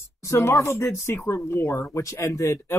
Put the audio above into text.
So Marvel did Secret War, which ended.